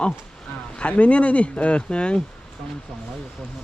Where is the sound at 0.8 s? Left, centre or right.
Left.